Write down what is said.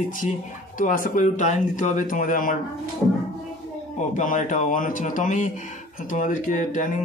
দিচ্ছি। তো আশা করি টাইম দিতে হবে তোমাদের। আমার এটা অন হচ্ছে না, তো আমি তোমাদেরকে ট্রেনিং।